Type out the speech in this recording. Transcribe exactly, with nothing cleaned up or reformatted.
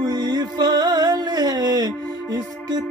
फल है इश्क।